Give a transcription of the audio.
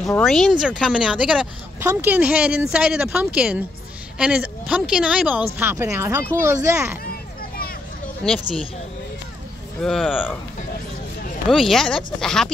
Brains are coming out. They got a pumpkin head inside of the pumpkin, and his pumpkin eyeballs popping out. How cool is that? Nifty. Whoa. Oh yeah, that's a happy.